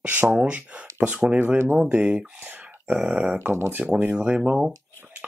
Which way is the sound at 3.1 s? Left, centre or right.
Right.